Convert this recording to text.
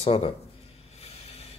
Фасада.